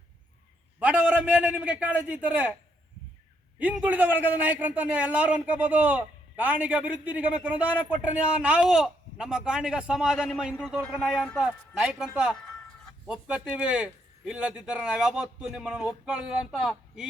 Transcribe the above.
ಬಡವರ ಮೇಲೆ ನಿಮಗೆ ಕಾಳಜಿ ಇದ್ದರೆ ಹಿಂದುಳಿದ ವರ್ಗದ ನಾಯಕರಂತಾನೆ ಎಲ್ಲರೂ ಅನ್ಕೋಬಹುದು. ಗಾಣಿಗ ಅಭಿವೃದ್ಧಿ ನಿಗಮಕ್ಕೆ ಅನುದಾನ ಕೊಟ್ಟರೆ ನಾವು ನಮ್ಮ ಗಾಣಿಗ ಸಮಾಜ ನಿಮ್ಮ ಹಿಂದುಳಿದ ವರ್ಗದ ನಾಯಕರಂತ ಒಪ್ಕೋತೀವಿ. ಇಲ್ಲದಿದ್ದರೆ ನಾವು ಯಾವತ್ತೂ ನಿಮ್ಮನ್ನು ಒಪ್ಕೊಳ್ಳಿಲ್ಲ ಅಂತ ಈ.